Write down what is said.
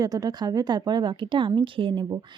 যতটা খাবে তারপরে বাকিটা আমি খেয়ে নেব।